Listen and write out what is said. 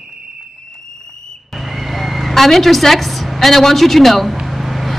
I'm intersex, and I want you to know.